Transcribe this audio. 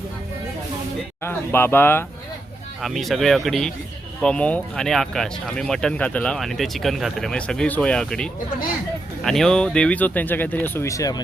बाबा, आम्ही सगळे अकडी, पमो आणि आकाश, आम्ही मटण खातला आणि ते चिकन खातले, म्हणजे सगळी सोय आहे अकडी. आणि हो देवीचो त्यांच्या काहीतरी असो विषय आहे.